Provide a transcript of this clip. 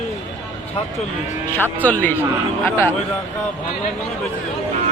47। 47। আচ্ছা। ওই টাকা ভালো লাগলো না, বেশি দেবো।